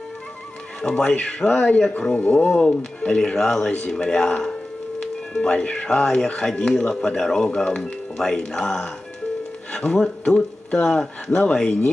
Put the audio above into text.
Большая кругом лежала земля, большая ходила по дорогам война. Вот тут-то на войне.